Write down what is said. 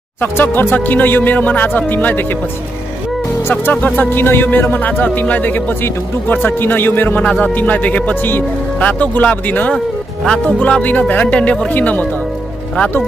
चकचक गर्छ किन यो मेरो मन आज तिमीलाई देखेपछि, चकचक गर्छ किन यो मेरो मन आज तिमीलाई देखेपछि, ढुकढुक गर्छ किन यो मेरो मन आज तिमीलाई देखेपछि। रातो गुलाब दिन, रातो गुलाब दिन भ्यालेन्टाइन डे पर्खिन म त, रातो।